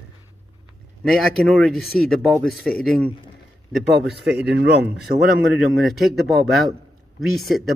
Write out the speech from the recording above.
Now I can already see the bulb is fitted in, the bulb is fitted in wrong. So what I'm going to do, I'm going to take the bulb out, reset the